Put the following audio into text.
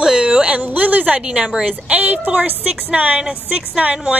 Lulu, and Lulu's ID number is A469691.